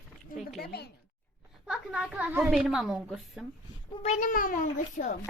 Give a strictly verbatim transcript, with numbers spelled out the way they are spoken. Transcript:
Bekleyin. Bakın arkadaşlar. Bu benim Among Us'um. Bu benim Among Us'um.